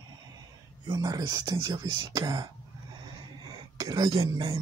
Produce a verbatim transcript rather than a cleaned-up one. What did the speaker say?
y una resistencia física que raya en la